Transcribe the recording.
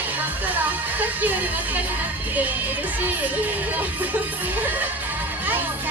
真っ赤だ。さっきより真っ赤になってて嬉しい。はい。